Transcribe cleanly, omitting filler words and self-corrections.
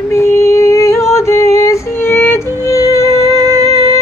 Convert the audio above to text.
Mio desiderio.